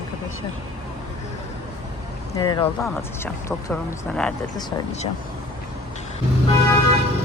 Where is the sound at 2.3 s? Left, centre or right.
Centre.